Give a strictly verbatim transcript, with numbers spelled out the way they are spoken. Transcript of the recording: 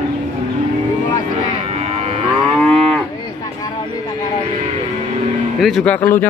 Ini juga keluhnya.